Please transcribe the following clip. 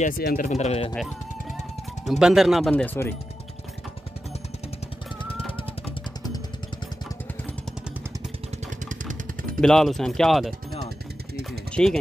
ऐसे अंदर बंदर है, बंदर ना बंदे, सॉरी। बिलाल हुसैन, क्या हाल है? ठीक है। ठीक है।